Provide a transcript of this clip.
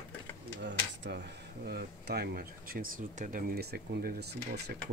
Asta, timer, 500 de milisecunde, de sub o secundă.